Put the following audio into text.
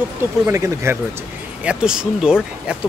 পর্যাপ্ত পরিমাণে কিন্তু ঘের রয়েছে। এত সুন্দর, এত।